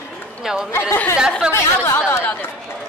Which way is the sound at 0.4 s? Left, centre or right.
Centre.